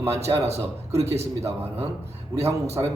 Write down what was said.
많지 않아서 그렇게 했습니다만은 우리 한국 사람.